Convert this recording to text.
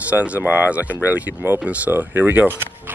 Sun's in my eyes, I can barely keep them open, so here we go.